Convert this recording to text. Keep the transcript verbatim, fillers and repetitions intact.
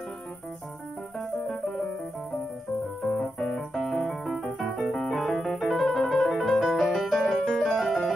(no speech)